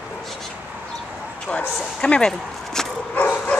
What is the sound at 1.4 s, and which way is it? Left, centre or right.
Speech, centre.